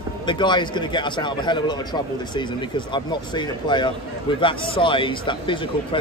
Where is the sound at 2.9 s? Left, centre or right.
Centre.